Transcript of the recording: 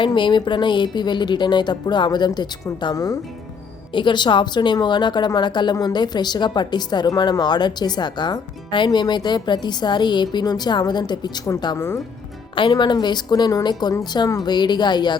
And మేము ఎప్పుడైనా AP వెళ్ళి రిటర్న్ అయ్యేటప్పుడు ఆముదం తెచ్చుకుంటాము. ఇక్కడ షాప్స్లోనేమో కానీ అక్కడ మన కళ్ళ ముందే ఫ్రెష్గా పట్టిస్తారు మనం ఆర్డర్ చేశాక. అండ్ మేమైతే ప్రతిసారి ఏపీ నుంచి ఆముదం తెప్పించుకుంటాము. అండ్ మనం వేసుకునే నూనె కొంచెం వేడిగా అయ్యాక.